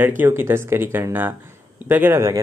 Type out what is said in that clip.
लड़कियों की तस्करी करना वगैरह वगैरह।